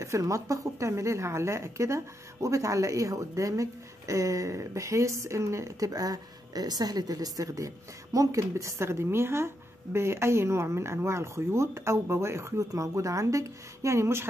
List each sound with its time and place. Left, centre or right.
0.0 s a woman's voice: right
5.9 s a woman's voice: right